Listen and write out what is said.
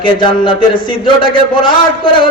জান্নাতের ছিদ্রটাকে ভরাট করা।